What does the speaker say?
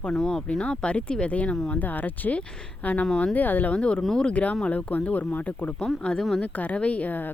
பண்ணுவோம் அப்படின்னா, பருத்தி விதையை நம்ம வந்து அரைச்சி நம்ம வந்து அதில் வந்து ஒரு 100 கிராம் அளவுக்கு வந்து ஒரு மாட்டுக்கு கொடுப்போம். அதுவும் வந்து கறவை.